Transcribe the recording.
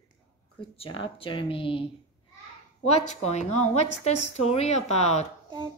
Good job, Jeremy. What's going on? What's the story about?